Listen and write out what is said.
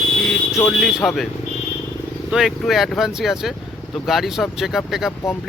কি 40 হবে, তো একটু অ্যাডভান্সই আছে। তো গাড়ি সব check up take up complete.